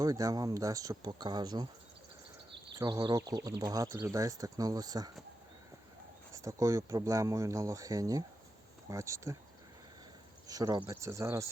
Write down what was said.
Я вам дещо покажу. Цього року от багато людей стикнулося з такою проблемою на лохині. Бачите, що робиться? Зараз.